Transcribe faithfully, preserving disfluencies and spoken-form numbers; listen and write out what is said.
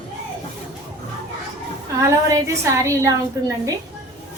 All over అయితే శారీ ఇలా ఉంటుందండి.